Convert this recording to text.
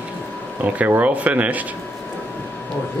Okay, we're all finished.